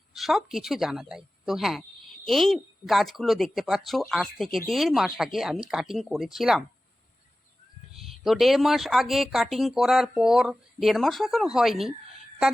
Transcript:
সব কিছু জানা যায়। তো হ্যাঁ, এই গাছগুলো দেখতে পাচ্ছ, আজ থেকে 1.5 মাস আগে আমি কাটিং করেছিলাম। তো 1.5 মাস আগে কাটিং করার পর, 1.5 মাসও এখনও হয়নি।